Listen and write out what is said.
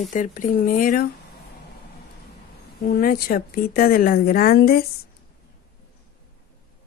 Meter primero una chapita de las grandes.